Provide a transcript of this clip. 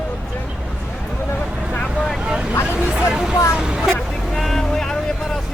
আরে নিচে।